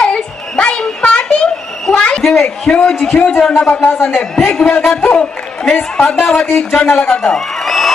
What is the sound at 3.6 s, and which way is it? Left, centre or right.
Speech, left.